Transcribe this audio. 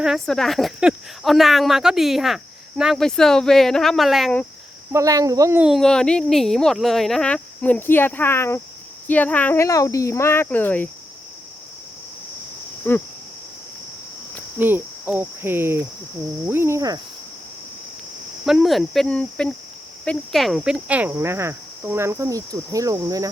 คะโซดา เอานางมาก็ดีค่ะ นางไป survey นะคะแมลงแมลงหรือว่างูเงอนี่หนีหมดเลยนะคะ เหมือนเคลียร์ทาง เคลียร์ทางให้เราดีมากเลย นี่โอเคโอ้โหนี่ค่ะ มันเหมือนเป็นแก่งเป็นแอ่งนะคะ ตรงนั้นก็มีจุดให้ลงด้วยนะ